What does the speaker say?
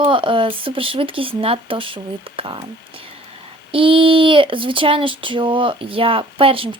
Супершвидкість надто швидка. І, звичайно, що я першим,